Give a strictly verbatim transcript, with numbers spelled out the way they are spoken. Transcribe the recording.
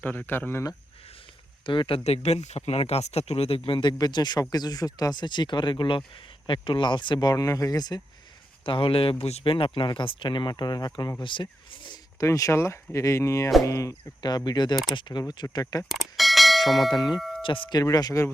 কারণে না। তো এটা দেখবেন, আপনার গাছটা তুলে দেখবেন, দেখবেন যে সব কিছু সুস্থ আছে, শিকড় এগুলো একটু লালচে বর্ণ হয়ে গেছে, তাহলে বুঝবেন আপনার গাছটা নেমাটোডের আক্রমণ হচ্ছে। তো ইনশাল্লাহ এই নিয়ে আমি একটা ভিডিও দেওয়ার চেষ্টা করবো, ছোট্ট একটা সমাধান নিয়ে। আজকের ভিডিও আশা করি।